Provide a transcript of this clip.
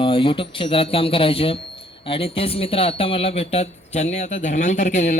YouTube क्षेत्रात काम करायचे आणि तेच मित्र आता मला भेटतात ज्यांनी आता धर्मांतर केलेलं.